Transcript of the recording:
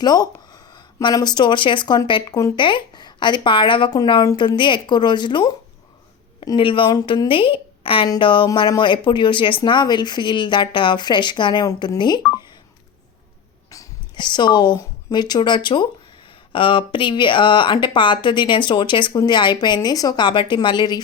లో మనము స్టోర్ చేసుకొని పెట్టుకుంటే అది పాడవకుండా ఉంటుంది, ఎక్కువ రోజులు నిల్వ ఉంటుంది. అండ్ మనము ఎప్పుడు యూజ్ చేసినా will feel that ఫ్రెష్గానే ఉంటుంది. సో మీరు చూడొచ్చు, అంటే పాతది నేను స్టోర్ చేసుకుంది అయిపోయింది. సో కాబట్టి మళ్ళీ.